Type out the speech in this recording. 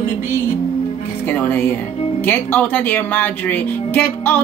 Just get out of here. Get out of there, Marjorie. Get out.